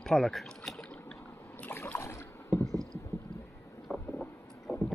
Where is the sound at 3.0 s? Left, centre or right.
Left.